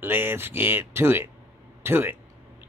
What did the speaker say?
Let's get to it. To it.